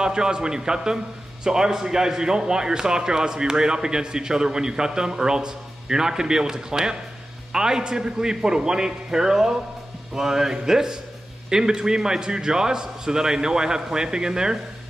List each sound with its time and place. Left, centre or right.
0.0 s a man's voice: centre